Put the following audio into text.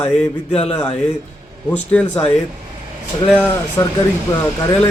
आहे, विद्यालय आहे, हॉस्टेल्स आहेत, सगळ्या सरकारी कार्यालय.